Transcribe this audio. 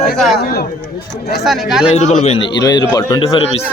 25 రూపాయలు పోయింది. 25 రూపాయలు, 25 రూపీస్.